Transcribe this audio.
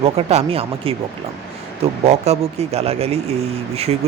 বকাটা আমি আমাকেই বকলাম। তো বকাবকি, গালাগালি এই বিষয়গুলো।